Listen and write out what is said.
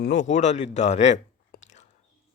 ಹೂಡಲಿದ್ದಾರೆ.